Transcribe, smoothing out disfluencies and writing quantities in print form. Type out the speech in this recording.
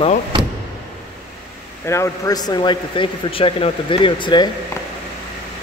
Out. And I would personally like to thank you for checking out the video today.